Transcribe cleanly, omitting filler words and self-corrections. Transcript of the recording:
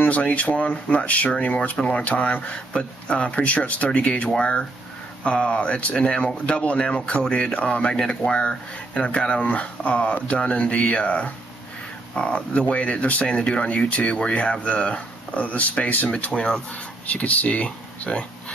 On each one. I'm not sure anymore. It's been a long time, but I'm pretty sure it's 30 gauge wire. It's enamel, double enamel coated magnetic wire, and I've got them done in the way that they're saying to do it on YouTube, where you have the space in between them, as you can see. See.